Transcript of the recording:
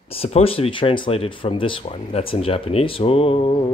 It's supposed to be translated from this one. That's in Japanese. Oh.